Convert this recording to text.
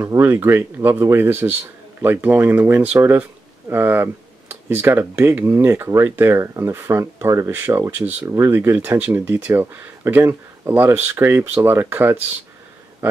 Really great. Love the way this is like blowing in the wind, sort of. He's got a big nick right there on the front part of his shell, which is really good attention to detail. Again, a lot of scrapes, a lot of cuts.